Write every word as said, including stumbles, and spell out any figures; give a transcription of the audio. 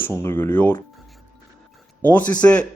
Sonunu görüyor. Ons ise.